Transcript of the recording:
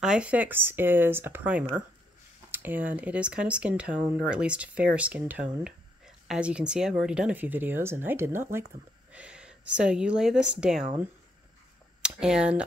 iFix is a primer, and it is kind of skin toned, or at least fair skin toned. As you can see, I've already done a few videos and I did not like them. So you lay this down, and